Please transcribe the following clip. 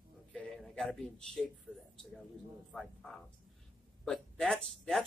Okay, and I got to be in shape for that, so I got to lose another 5 pounds. But that's